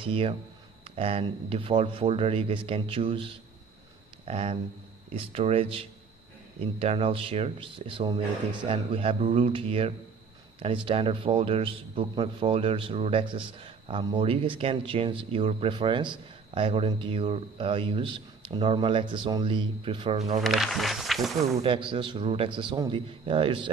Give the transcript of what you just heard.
Here, and default folder you guys can choose, and storage, internal shares, so many things. And we have root here, and standard folders, bookmark folders, root access mode. You guys can change your preference according to your use. Normal access only, prefer normal access, prefer root access, root access only. Yeah, it's